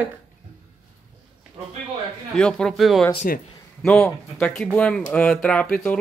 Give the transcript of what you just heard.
Pro pivo, jak jinak? Jo, pro pivo, jasně. No, taky budem trápit.